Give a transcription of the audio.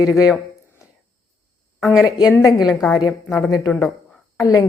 ചേരുകയോ അങ്ങനെ എന്തെങ്കിലും കാര്യം നടന്നിട്ടുണ്ടോ? അല്ലെങ്കിൽ